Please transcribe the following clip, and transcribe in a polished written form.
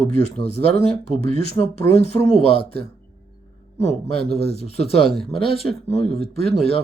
Публічного звернення публічно проінформувати. Ну, маю на увазі в соціальних мережах, ну і відповідно я.